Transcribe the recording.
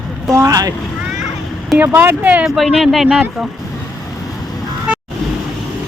நீங்கள் பாட்டு போயினே இருந்தால் என்ன அர்த்தம்?